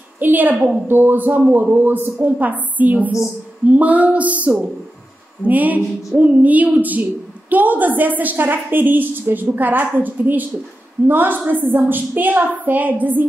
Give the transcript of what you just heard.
Ele era bondoso, amoroso, compassivo, manso, né? Humilde. Todas essas características do caráter de Cristo, nós precisamos, pela fé, desenvolver.